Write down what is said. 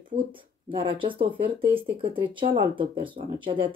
Dar această ofertă este către cealaltă persoană, cea de-a